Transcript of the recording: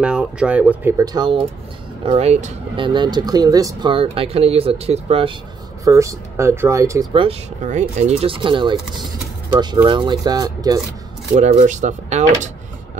Out, dry it with paper towel. All right, and then to clean this part, I kind of use a toothbrush first, a dry toothbrush, all right, and you just kind of like brush it around like that, get whatever stuff out.